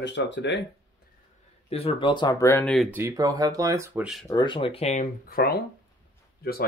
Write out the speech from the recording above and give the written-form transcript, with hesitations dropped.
Finished up today. These were built on brand new Deepo headlights, which originally came chrome, just like